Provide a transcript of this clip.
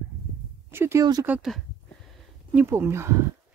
Что-то я уже как-то не помню.